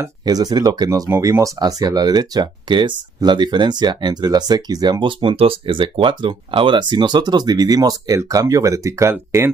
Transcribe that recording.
es decir, lo que nos movimos hacia la derecha, que es la diferencia entre las x de ambos puntos, es de 4. Ahora, si nosotros dividimos el cambio vertical entre